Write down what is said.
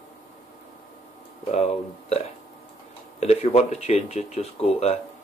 Round there. And if you want to change it, just go to